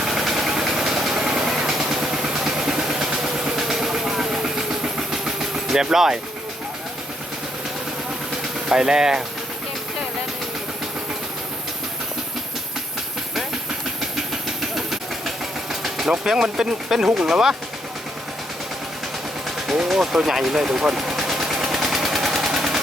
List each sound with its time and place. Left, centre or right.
0.1 s engine: centre
1.4 s vehicle: centre
8.7 s speech: centre
14.8 s steam: centre
16.0 s speech: centre
19.7 s vehicle: centre
22.4 s machine gun: centre